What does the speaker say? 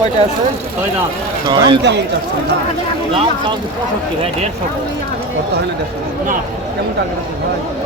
কয়টা আছে? দাম কেমন চাচ্ছেন? দাম চাচ্ছি 65 ভাই, 150। করতে হয় না 150? না। কেমন টার্গেট আছে ভাই?